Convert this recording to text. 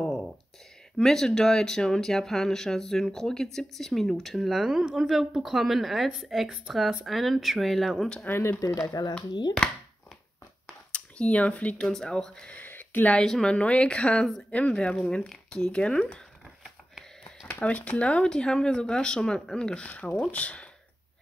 Mit deutscher und japanischer Synchro geht 70 Minuten lang und wir bekommen als Extras einen Trailer und eine Bildergalerie. Hier fliegt uns auch gleich mal neue KSM-Werbung entgegen. Aber ich glaube, die haben wir sogar schon mal angeschaut.